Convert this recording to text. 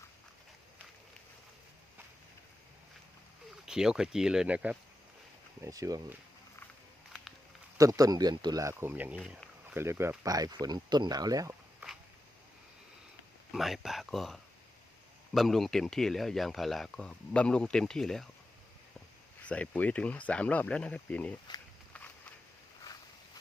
เขียวขจีเลยนะครับ ในช่วง ต้นเดือนตุลาคมอย่างนี้ ก็เรียกว่าปลายฝนต้นหนาวแล้ว ไม้ป่าก็ บำรุงเต็มที่แล้วยางพาราก็บำรุงเต็มที่แล้ว ใส่ปุ๋ยถึง3 รอบแล้วนะครับปีนี้